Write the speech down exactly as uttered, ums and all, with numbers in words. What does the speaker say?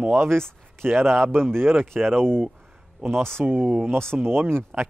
Imóveis, que era a bandeira, que era o, o nosso, nosso nome.